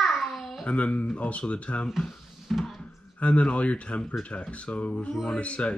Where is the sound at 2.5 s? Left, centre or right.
Centre.